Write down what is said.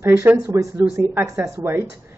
Patients with losing excess weight.